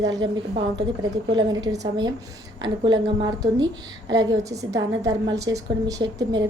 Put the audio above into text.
విధాలుగా మీకు బాగుంటుంది. ప్రతికూలమైనటువంటి సమయం అనుకూలంగా మారుతుంది. అలాగే వచ్చేసి దాన ధర్మాలు చేసుకొని మీ శక్తి మేరకు.